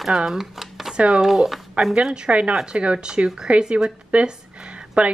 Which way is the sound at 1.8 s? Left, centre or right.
Centre.